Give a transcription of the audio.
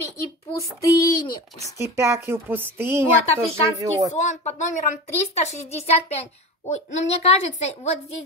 И пустыни. В степях и в пустынях вот африканский сон под номером 365. Ой, но мне кажется, вот здесь.